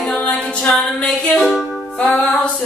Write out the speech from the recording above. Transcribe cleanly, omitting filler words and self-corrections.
Like you're trying to make it fall.